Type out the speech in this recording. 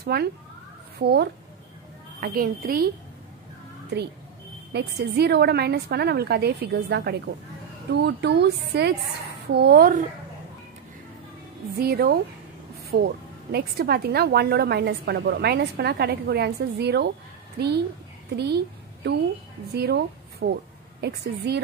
1 4 again 3 3. Next 0ஓட minus பண்ணால் நம்மளுக்கு அதே ஃபிகர்ஸ் தான் கிடைக்கும். 2 2 6 4 0 4. Next பார்த்தீங்கன்னா 1ஓட மைனஸ் பண்ண போகிறோம். மைனஸ் பண்ணால் கிடைக்கக்கூடிய answer 0 3 3 2 0 4. Next 0.